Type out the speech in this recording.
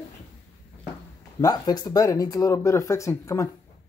Matt, fix the bed. It needs a little bit of fixing. Come on.